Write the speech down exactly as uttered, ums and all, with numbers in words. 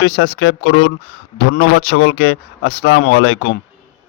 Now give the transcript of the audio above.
Subscribe করুন। ধন্যবাদ সকলকে। আসসালামু আলাইকুম।